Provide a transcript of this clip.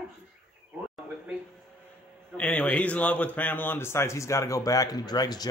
Anyway, he's in love with Pamela and decides he's got to go back, and he drags